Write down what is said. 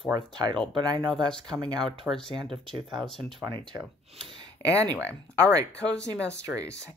Fourth title, but I know that's coming out towards the end of 2022. Anyway, all right, Cozy Mysteries.